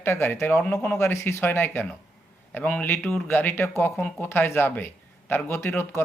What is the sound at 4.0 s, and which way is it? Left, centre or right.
Speech, left.